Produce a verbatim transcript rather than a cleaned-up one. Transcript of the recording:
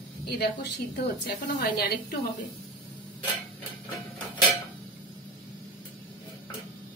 এই দেখো সিদ্ধ হচ্ছে, এখনো হয়নি, আর একটু হবে।